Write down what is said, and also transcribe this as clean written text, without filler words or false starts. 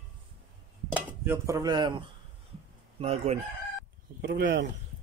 И отправляем на огонь. Отправляем.